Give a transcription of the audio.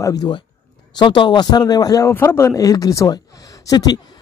Abid waay, sababtoo waa sanad ay waxyaabo fara badan ay hirgelisa waay City.